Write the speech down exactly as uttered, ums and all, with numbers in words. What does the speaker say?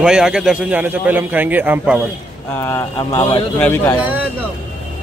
भाई आगे दर्शन जाने से पहले हम खाएंगे आम पापड़। आम पापड़ मैं भी खाया।